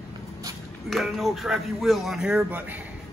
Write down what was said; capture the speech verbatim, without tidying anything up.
We got an old crappy wheel on here, but.